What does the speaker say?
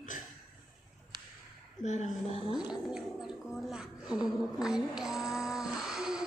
Barang-barang yang berguna. Ada berapa? Ada.